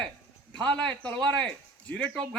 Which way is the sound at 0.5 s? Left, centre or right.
Centre.